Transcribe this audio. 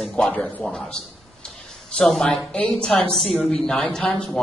In quadratic form, obviously. So my A times C would be 9 times 1.